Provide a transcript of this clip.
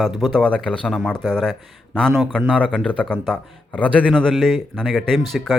ಅದ್ಭುತವಾದ ಕೆಲಸನ ಮಾಡ್ತಾಯಿದ್ದಾರೆ. ನಾನು ಕಣ್ಣಾರ ಕಂಡಿರ್ತಕ್ಕಂಥ ರಜೆ ದಿನದಲ್ಲಿ ನನಗೆ ಟೈಮ್ ಸಿಕ್ಕಾಗ.